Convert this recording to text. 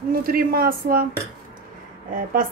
Внутри масла.